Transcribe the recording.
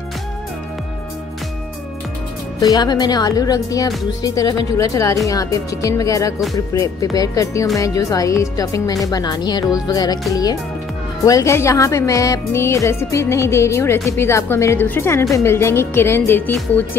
तो यहाँ पे मैंने आलू रख दिया। अब दूसरी तरफ मैं चूल्हा चला रही हूँ। यहाँ पे अब चिकन वगैरह को प्रिपेयर करती हूँ मैं, जो सारी स्टफिंग मैंने बनानी है रोल्स वगैरह के लिए। वेल गाइस, यहाँ पे मैं अपनी रेसिपीज़ नहीं दे रही हूँ, रेसिपीज़ आपको मेरे दूसरे चैनल पे मिल जाएंगी, किरण देसी फूड।